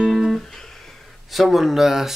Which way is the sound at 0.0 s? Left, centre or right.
Centre.